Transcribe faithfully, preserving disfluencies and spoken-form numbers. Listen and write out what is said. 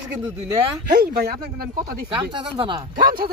কিন্তু তুই না। হেই ভাই, আপনাকে আমি কথা দিছি। গামছা জানতা না। গামছা।